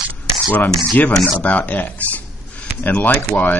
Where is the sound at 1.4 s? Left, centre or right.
Left.